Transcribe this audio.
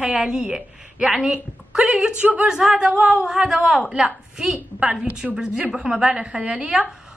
خيالية. يعني كل ال YouTubers هذا wow هذا wow، لا، في بعض ال YouTubers بيربحوا مبالغ خيالية.